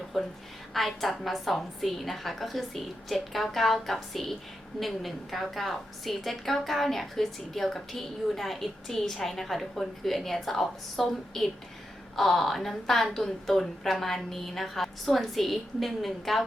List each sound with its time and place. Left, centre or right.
0.1 s a woman's voice: centre